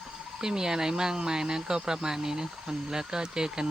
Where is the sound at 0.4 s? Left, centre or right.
Centre.